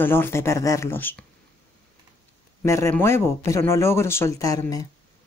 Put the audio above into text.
Dolor de perderlos. Me remuevo, pero no logro soltarme.